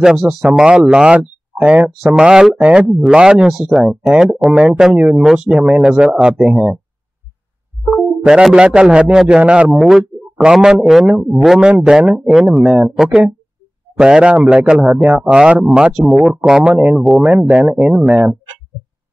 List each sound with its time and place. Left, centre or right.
0.0 s speech: centre
7.8 s speech: centre
9.4 s speech: centre
9.7 s a man's voice: centre
14.9 s speech: centre
15.1 s speech: centre